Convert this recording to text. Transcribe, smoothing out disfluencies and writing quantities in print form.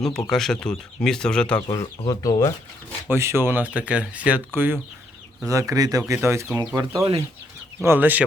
Ну, поки ще тут. Місце вже також готове. Ось що у нас таке сіткою закрите в китайському кварталі. Ну, але ще.